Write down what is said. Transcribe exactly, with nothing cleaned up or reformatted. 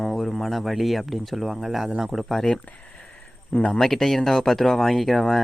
ஒரு மன வலி அப்படின்னு சொல்லுவாங்கள்ல, அதெல்லாம் கொடுப்பாரு. நம்மக்கிட்ட இருந்தால் பத்து ரூபா வாங்கிக்கிறவன்.